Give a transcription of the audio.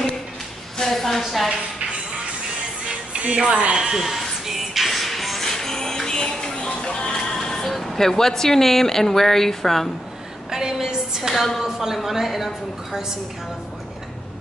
To the sunshine. You know I had to. Okay, what's your name and where are you from? My name is Tenalua Falemana and I'm from Carson, California.